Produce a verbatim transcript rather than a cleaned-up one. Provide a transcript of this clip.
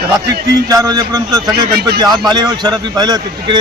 रात्री तीन चार वाजेपर्यंत सगळे गणपती आज मालेगाव शहरात मी पाहिलं तर तिकडे.